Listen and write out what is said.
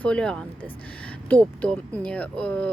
Exfoliantes. Тобто